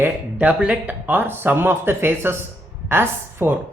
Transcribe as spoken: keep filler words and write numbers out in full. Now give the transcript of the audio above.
Doublet or sum of the phases as four.